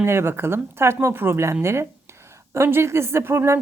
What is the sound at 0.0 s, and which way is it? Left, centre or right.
A woman's voice, right.